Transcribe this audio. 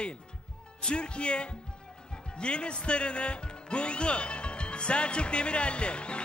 Türkiye yeni starını buldu. Selçuk Demirelli.